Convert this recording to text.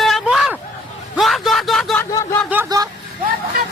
মার, ধর ধর ধর ধর ধর ধর ধর ধর।